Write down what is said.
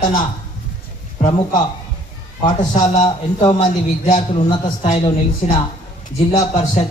తన ప్రముఖ పాఠశాల, ఎంతోమంది విద్యార్థులు ఉన్నత స్థాయిలో నిలిచిన జిల్లా పరిషత్.